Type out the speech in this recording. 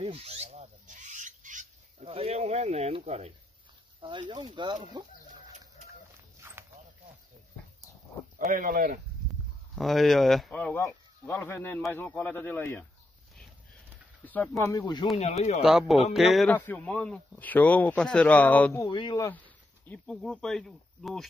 Aqui é um veneno, cara. Aí é um galo. Aí, galera. Aí, olha. Olha o galo veneno, mais uma coleta dele aí, ó. Isso é pro meu amigo Júnior ali, ó. Tá boqueiro. Tá filmando. Show, meu parceiro Aldo. O Willa. E pro grupo aí dos.